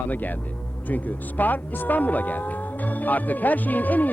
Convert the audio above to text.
Geldi. Çünkü Spar İstanbul'a geldi. Artık her şeyin en iyi.